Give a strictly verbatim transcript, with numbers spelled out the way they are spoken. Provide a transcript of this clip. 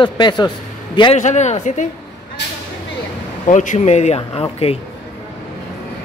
Pesos. ¿Diario salen a las siete? A las ocho y media. Ocho y media, ah, ok.